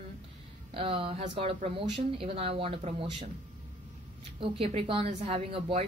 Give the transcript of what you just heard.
has got a promotion, even I want a promotion. Oh, Capricorn is having a boy.